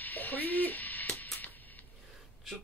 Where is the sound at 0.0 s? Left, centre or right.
Left.